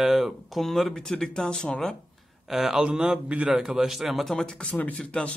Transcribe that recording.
Konuları bitirdikten sonra alınabilir arkadaşlar. Yani matematik kısmını bitirdikten sonra.